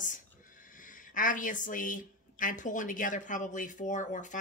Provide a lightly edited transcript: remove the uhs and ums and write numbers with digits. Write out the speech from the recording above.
Obviously, I'm pulling together probably 4 or 5.